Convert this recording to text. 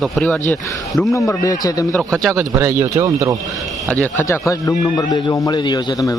તો ફરીવાર જે ડૂમ નંબર 2 છે તે મિત્રો ખચાખચ ભરાઈ ગયો છે હો મિત્રો. આજે ખચાખચ ડૂમ નંબર 2 જોવા મળી રહ્યો છે. તમે.